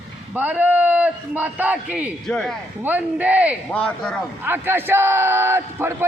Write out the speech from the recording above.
भारत माता की जय. वंदे मातरम. आकाशात.